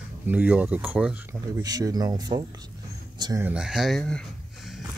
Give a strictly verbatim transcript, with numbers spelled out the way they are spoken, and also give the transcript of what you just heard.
New York, of course. You know, they be shitting on folks. Ten and a half.